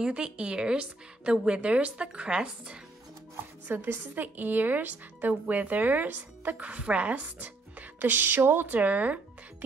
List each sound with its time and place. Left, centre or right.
0.0 s a woman's voice: centre
3.6 s speech: right